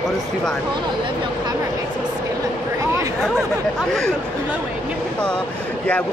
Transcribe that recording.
Honestly, man. Paul, I love your camera. It makes your skin look great. Oh, I'm glowing. Oh, yeah, we're